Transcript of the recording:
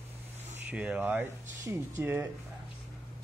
雪莱气街。